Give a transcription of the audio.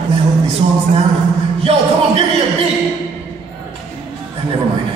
Well, the songs now. Yo, come on, give me a beat. Never mind.